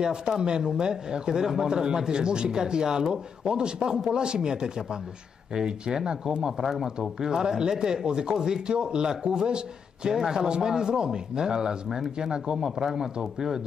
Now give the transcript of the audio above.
Αυτά μένουμε και δεν έχουμε τραυματισμούς ή κάτι άλλο. Όντως υπάρχουν πολλά σημεία τέτοια πάντως. Και ένα ακόμα πράγμα το οποίο. Άρα λέτε οδικό δίκτυο, λακκούβες και χαλασμένοι δρόμοι. Ναι. Χαλασμένοι και ένα ακόμα πράγμα το οποίο.